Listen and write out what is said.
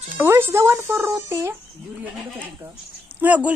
Where's the one for roti?